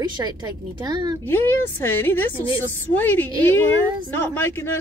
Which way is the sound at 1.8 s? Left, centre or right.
Centre.